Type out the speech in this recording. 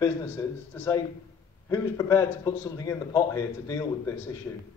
Businesses to say, who's prepared to put something in the pot here to deal with this issue?